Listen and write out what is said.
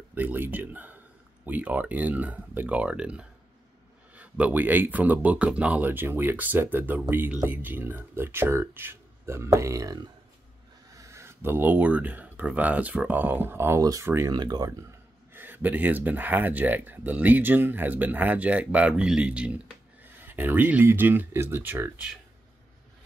The Legion. We are in the garden. But we ate from the book of knowledge and we accepted the religion, the church, the man. The Lord provides for all. All is free in the garden. But it has been hijacked. The Legion has been hijacked by religion. And religion is the church.